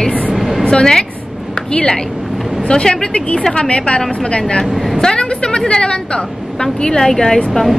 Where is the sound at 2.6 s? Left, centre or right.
Left.